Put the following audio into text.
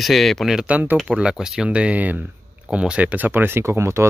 Quise poner tanto por la cuestión de como se pensaba poner 5 como todas.